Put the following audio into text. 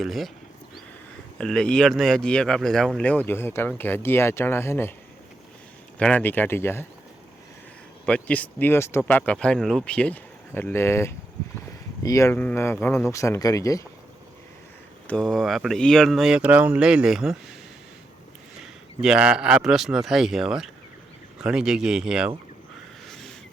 છે. એટલે ઈયળને હજી એક આપણે રાઉન્ડ લેવો જોઈએ, કારણ કે હજી આ ચણા છે ને ઘણા દી કાઢી જાય. 25 દિવસ તો પાકા ફાઇનલ ઉપીએ જ, એટલે ઈયળને ઘણું નુકસાન કરી જાય. તો આપણે ઈયળનો એક રાઉન્ડ લઈ લઈ હું. જે આ પ્રશ્ન થાય છે અવાર ઘણી જગ્યાએ છે આવો.